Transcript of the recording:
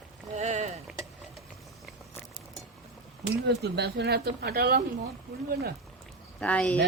হ্যাঁ, ফুলবে তো, বেসন এত ফাটালাম, ফুলবে না। তাই।